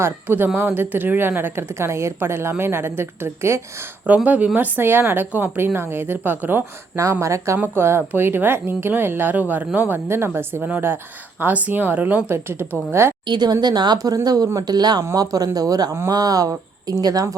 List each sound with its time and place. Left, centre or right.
0.0 s speech: right
4.0 s speech: centre
7.0 s speech: right
13.2 s speech: right
14.6 s speech: right